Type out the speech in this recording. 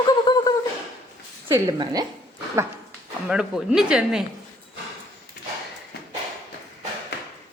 ചെല്ലുമാനെ വാ, അമ്മയോട് പൊന്നി ചെന്നേ.